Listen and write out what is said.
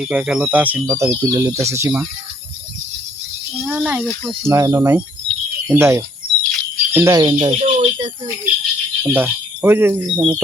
কয়েকটা লতা আছে, লতারি তুলে লইতেছে সীমা। না, এনো নাই। ইন্দায় ইন্দায় ইন্দায় ইন্দা ওই যে।